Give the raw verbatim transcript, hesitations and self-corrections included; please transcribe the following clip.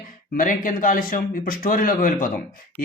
మరి ఇంకెందుకు ఆలస్యం, ఇప్పుడు స్టోరీలోకి వెళ్ళిపోదాం.